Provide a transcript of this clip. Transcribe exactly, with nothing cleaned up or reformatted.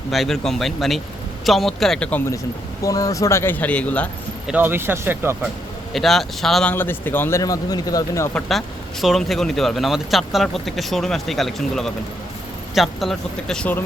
ভাইবের combine, মানে চমৎকার একটা কম্বিনেশন। পনেরোশো টাকায় শাড়ি এগুলা, এটা অবিশ্বাস্য একটা অফার। এটা সারা বাংলাদেশ থেকে অনলাইনের মাধ্যমে নিতে পারবেন এই অফারটা, শোরুম থেকেও নিতে পারবেন। আমাদের চারতলার প্রত্যেকটা শোরুমে আসলে এই কালেকশনগুলো পাবেন, চারতলার প্রত্যেকটা শোরুম।